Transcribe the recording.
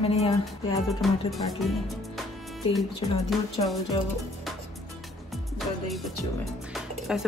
मैंने यहाँ प्याज और टमाटर काट लिए हैं, तेल भी चढ़ा दिया और चावल जो है वो ज़्यादा ही बचे हुए हैं। तो ऐसे।